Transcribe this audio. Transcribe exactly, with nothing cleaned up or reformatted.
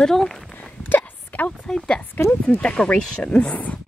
Little desk, outside desk. I need some decorations.